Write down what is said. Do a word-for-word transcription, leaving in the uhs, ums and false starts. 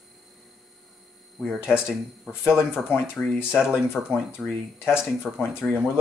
We are testing, we're filling for point three, settling for point three, testing for point three, and we're